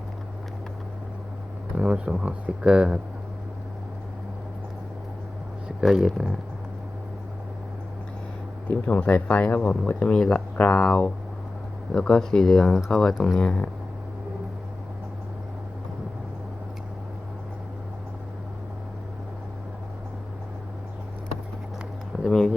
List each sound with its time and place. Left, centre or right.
1.7 s speech: centre
5.8 s speech: centre
8.7 s speech: left; by 13.4 s centre
13.4 s speech: centre
22.2 s speech: centre